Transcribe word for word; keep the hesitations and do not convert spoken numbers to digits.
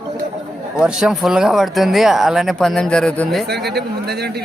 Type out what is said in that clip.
వర్షం ఫుల్గా పడుతుంది, అలానే పందెం జరుగుతుంది.